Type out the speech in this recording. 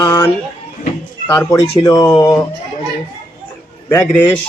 তারপরে ছিল bag race.